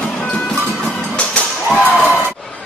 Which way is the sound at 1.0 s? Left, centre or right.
Left.